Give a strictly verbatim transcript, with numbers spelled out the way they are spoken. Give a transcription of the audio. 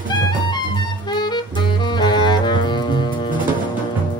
(no speech)